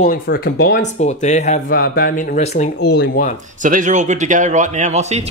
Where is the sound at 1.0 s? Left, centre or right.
Left.